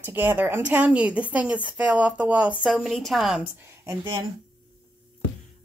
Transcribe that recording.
Together. I'm telling you, this thing has fell off the wall so many times. And then